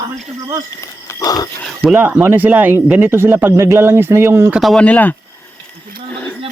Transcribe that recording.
Wala, mao na sila, ganito sila pag naglalangis na yung katawan nila.